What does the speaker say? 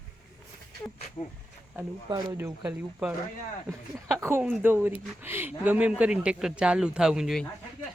અને ઉપાડો જો, ખાલી ઉપાડો. આખો ઊંધો ઉરી ગયો. ગમે એમ કરીને ટ્રેક્ટર ચાલુ થવું જોઈએ.